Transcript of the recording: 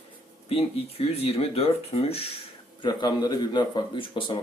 1224'müş. Rakamları birbirinden farklı 3 basamak.